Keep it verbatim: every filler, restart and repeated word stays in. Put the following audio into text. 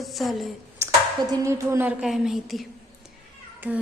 झालंय, कधी नीट होणार काय माहिती. तर.